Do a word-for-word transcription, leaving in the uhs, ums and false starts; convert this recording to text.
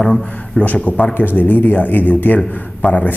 Los ecoparques de Liria y de Utiel para recibir.